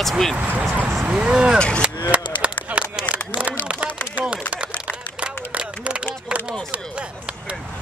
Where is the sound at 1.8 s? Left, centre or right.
Right.